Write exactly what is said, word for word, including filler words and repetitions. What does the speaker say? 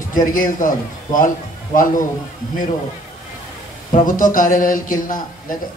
జరిగేవి కాదు. వాళ్ళు వాళ్ళు మీరు ప్రభుత్వ కార్యాలయాలకు వెళ్ళినా లేదా.